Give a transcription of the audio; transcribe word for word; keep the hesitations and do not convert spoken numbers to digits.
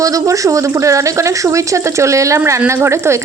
শুভ দুপুর, শুভ দুপুরের অনেক অনেক শুভেচ্ছা। তো চলে এলাম রান্নাঘরে। তো।